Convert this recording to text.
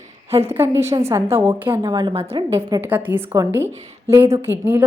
Health conditions అంతా okay అన్న వాళ్ళు మాత్రం డెఫినెట్గా తీసుకోండి. లేదు కిడ్నీలో